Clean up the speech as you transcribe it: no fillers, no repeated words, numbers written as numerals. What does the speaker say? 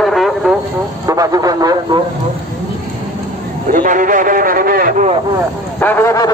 Bu, dimajukan Bu. 5.000 ada 5.000.